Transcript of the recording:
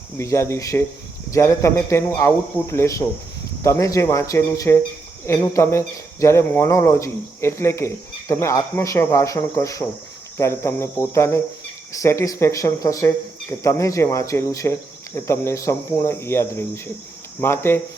બીજા દિવસે જ્યારે તમે તેનું આઉટપુટ લેશો, તમે જે વાંચેલું છે એનું તમે જ્યારે મોનોલોજી એટલે કે તમે આત્મસહભાષણ કરશો, ત્યારે તમને પોતાને સેટિસ્ફેક્શન થશે કે તમે જે વાંચેલું છે એ તમને સંપૂર્ણ યાદ રહ્યું છે. માટે.